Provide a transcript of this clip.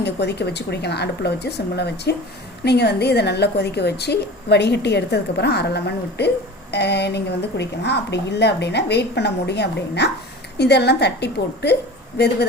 நீங்கள் கொதிக்க வச்சு குடிக்கலாம். அடுப்பில் வச்சு சிம்மில் வச்சு நீங்கள் வந்து இதை நல்லா கொதிக்க வச்சு வடிகட்டி எடுத்ததுக்கப்புறம் அரை லெமன் விட்டு நீங்கள் வந்து குடிக்கலாம். அப்படி இல்லை அப்படின்னா வெயிட் பண்ண முடியும் அப்படின்னா இதெல்லாம் தட்டி போட்டு வெது.